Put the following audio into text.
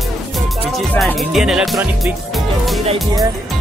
which is an Indian electronic vehicle. You can see right here.